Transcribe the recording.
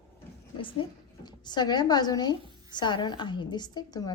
दिसले? सगळ्या बाजूने सारण आहे, दिसते तुम्हाला?